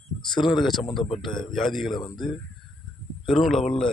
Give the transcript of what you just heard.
சிறுநீரக சம்மந்தப்பட்ட வியாதிகளை வந்து பெரும் லெவலில்.